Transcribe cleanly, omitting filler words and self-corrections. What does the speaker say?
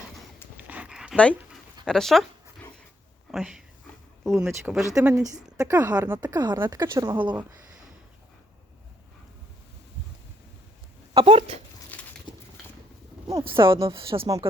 Дай. Хорошо? Ой, Луночка, боже, ти мені така гарна, така гарна, така чорна голова. Апорт! Ну, все одно, зараз мамка.